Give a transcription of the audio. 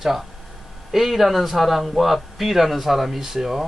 자, A라는 사람과 B라는 사람이 있어요.